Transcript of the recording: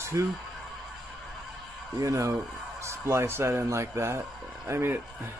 To, you know, splice that in like that. I mean,